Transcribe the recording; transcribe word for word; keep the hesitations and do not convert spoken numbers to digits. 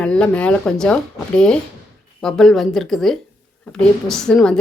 நல்லா மேலே கொஞ்சம் அப்படியே பபிள் வந்திருக்குது. அப்படியே புஷ்ஷுன்னு வந்து.